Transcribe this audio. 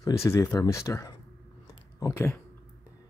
So this is a thermistor. Okay.